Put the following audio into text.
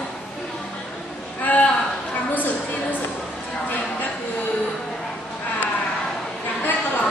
ก็ความรู้สึกที่รู้สึกจริงๆก็คือ อย่างเต้ยตลอด